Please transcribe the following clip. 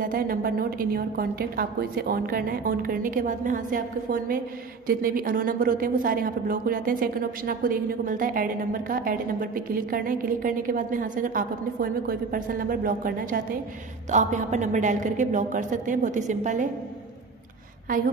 जाता है number not in your contact, आपको इसे ऑन करना है। ऑन करने के बाद में यहाँ से आपके फ़ोन में जितने भी अननोन नंबर होते हैं वो सारे यहाँ पर ब्लॉक हो जाते हैं। सेकंड ऑप्शन आपको देखने को मिलता है add a number का। Add a number पे क्लिक करना है। क्लिक करने के बाद में यहाँ से अगर आप अपने फ़ोन में कोई भी personal number block करना चाहते हैं तो आप यहाँ पर नंबर डायल करके ब्लॉक कर सकते हैं। बहुत ही सिंपल है। I hope.